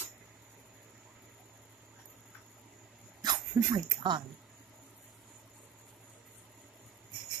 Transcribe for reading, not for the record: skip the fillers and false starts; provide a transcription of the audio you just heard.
Oh my god.